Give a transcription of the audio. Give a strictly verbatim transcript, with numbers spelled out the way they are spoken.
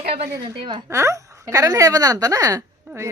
ಬಂದಿದಂತೆ ಇವ. ಕರೆನ್ ಹೇಳಿ ಬಂದಾನಂತನ.